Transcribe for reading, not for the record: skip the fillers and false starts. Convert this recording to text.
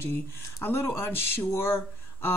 A little unsure.